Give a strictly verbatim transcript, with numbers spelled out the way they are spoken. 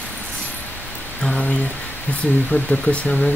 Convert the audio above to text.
Na, mindegy. Köszönjük, köszönöm.